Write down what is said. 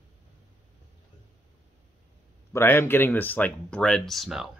But I am getting this like bread smell.